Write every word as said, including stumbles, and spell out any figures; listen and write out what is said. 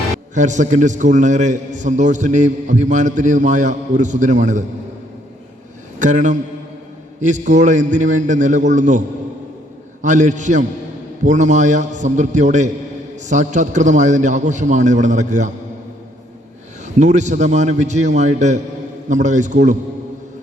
Higher secondary സ്കൂളിനേറെ സന്തോഷത്തിന്റെയും അഭിമാനത്തിന്റെതുമായ ഒരു സുദിനമാണിത്. കാരണം, ഈ സ്കൂൾ എന്തിനു വേണ്ടി നിലകൊള്ളുന്നു, ആ ലക്ഷ്യം പൂർണ്ണമായ സംതൃപ്തിയോടെ സാക്ഷാത്കൃതമായതിന്റെ ആഘോഷമാണ് ഇവിടെ നടക്കുക. നൂറ് ശതമാനം വിജയമായിട്ട് നമ്മുടെ ഹൈസ്കൂളും.